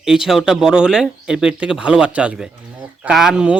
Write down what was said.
এই ছাগলটা বড় হলে এর পেট থেকে ভালো বাচ্চা আসবে। কান মুখ।